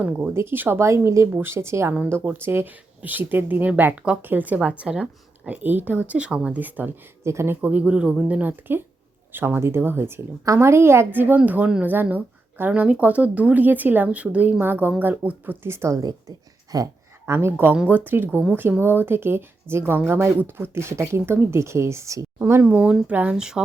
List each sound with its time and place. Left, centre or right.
0.0 s speech: right
6.6 s speech: right
7.3 s speech: right
7.6 s speech: centre
10.4 s speech: right
15.6 s speech: right
16.0 s a woman's voice: right
17.2 s speech: right
22.7 s speech: centre